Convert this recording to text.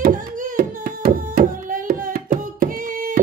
अंगना, लला तो।